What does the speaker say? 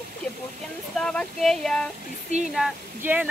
Que por qué no estaba aquella piscina llena.